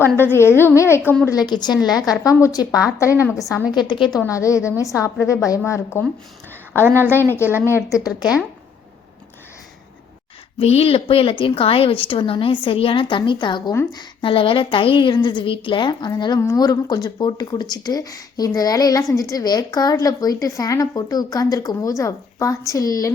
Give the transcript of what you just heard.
பண்ணுறது? எதுவுமே வைக்க முடியல கிச்சனில். கரப்பாம்பூச்சி பார்த்தாலே நமக்கு சமைக்கிறதுக்கே தோணாது, எதுவுமே சாப்பிடவே பயமாக இருக்கும். அதனால தான் இன்றைக்கி எல்லாமே எடுத்துகிட்ருக்கேன். வெயிலில் போய் எல்லாத்தையும் காய வச்சுட்டு வந்தோடனே சரியான தண்ணி தாகம். நல்ல வேளை தயிர் இருந்தது வீட்டில், அதனால் மோரும் கொஞ்சம் போட்டு குடிச்சிட்டு இந்த வேலையெல்லாம் செஞ்சுட்டு வேக்காடில் போயிட்டு ஃபேனை போட்டு உட்காந்துருக்கும் போது அப்பா சில்லுன்னு.